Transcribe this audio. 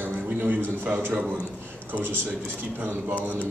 I mean, we knew he was in foul trouble, and coach just said, just keep pounding the ball in the